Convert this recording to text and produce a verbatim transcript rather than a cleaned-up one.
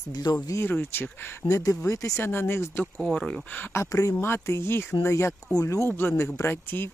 До віруючих, не дивитися на них з докорою, а приймати їх як улюблених братів.